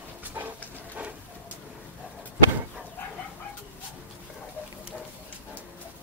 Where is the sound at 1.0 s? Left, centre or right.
Centre.